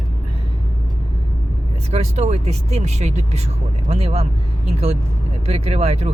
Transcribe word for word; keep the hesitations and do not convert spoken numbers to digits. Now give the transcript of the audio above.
Скористовуйтесь тим, що йдуть пішоходи. Вони вам інколи перекривають рух.